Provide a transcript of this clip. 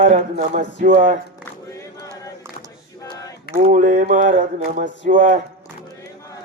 महाराज नमः शिवाय. मुळे महाराज नमः शिवाय.